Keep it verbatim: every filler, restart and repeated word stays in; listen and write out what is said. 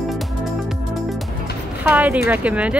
Highly recommended.